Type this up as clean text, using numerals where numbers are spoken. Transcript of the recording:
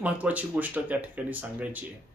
महत्वाची गोष्ट त्या ठिकाणी सांगायची आहे.